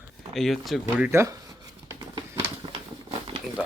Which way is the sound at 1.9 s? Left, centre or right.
Centre.